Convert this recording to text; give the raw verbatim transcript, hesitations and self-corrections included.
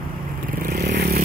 (no speech)